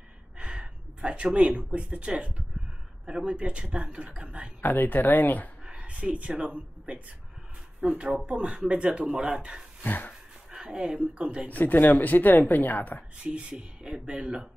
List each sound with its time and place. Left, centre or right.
0.4 s gasp: centre
1.7 s speech: right
4.6 s speech: left
5.7 s speech: right
9.8 s speech: left
10.6 s speech: centre
11.5 s speech: left
13.2 s speech: centre